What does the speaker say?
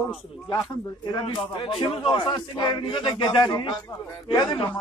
Yaxındır. Elə bir işimiz olsa sizin evinizə də gedərik. Gedirik.